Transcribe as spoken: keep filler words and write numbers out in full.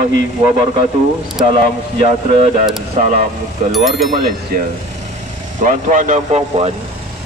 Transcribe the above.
Wabarakatuh. Salam sejahtera dan salam keluarga Malaysia. Tuan-tuan dan puan-puan,